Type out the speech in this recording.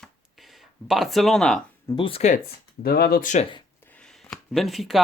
Barcelona, Busquets 2 do 3. Benfica.